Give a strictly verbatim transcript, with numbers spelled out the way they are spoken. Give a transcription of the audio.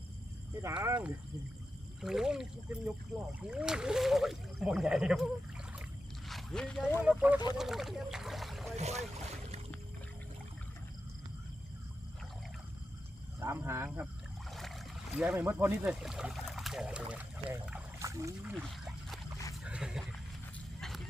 ไม่ดัง โอ้ยมันเป็นยกหลอกโอ้ย บนใหญ่ โอ้ยมาเปิดเปิด สามหางครับ ใหญ่ไม่หมดพอนิดเลย ใหญ่ใหญ่